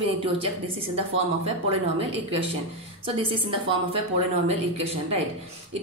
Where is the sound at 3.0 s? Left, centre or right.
Centre.